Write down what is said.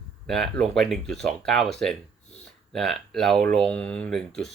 นะลงไป 1.29%นะเราลง